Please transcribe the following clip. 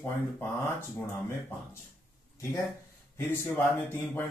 5 गुणा में 5, ठीक है। फिर इसके बाद में 3.